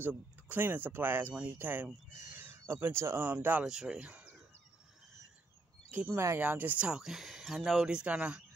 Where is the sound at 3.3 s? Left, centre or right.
Right.